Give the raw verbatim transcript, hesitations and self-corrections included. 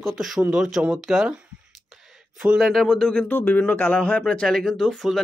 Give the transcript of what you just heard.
কত সুন্দর চমৎকার। ফুলদানিটার মধ্যেও কিন্তু বিভিন্ন কালার হয়, আপনারা চাইলে কিন্তু ফুলদানি।